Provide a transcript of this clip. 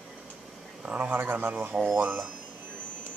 I don't know how to get him out of the hole.